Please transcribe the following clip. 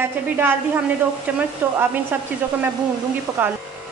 Ketchup भी डाल दी हमने 2 चम्मच। तो अब इन सब चीज़ों को मैं भून लूँगी, पका लूँगी।